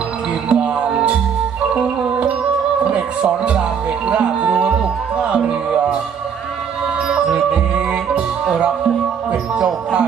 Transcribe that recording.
ทีมงาน เด็กสอนรามเด็กราบเรือลูกท่าเรือ คืนนี้รับเป็นเจ้าภาพ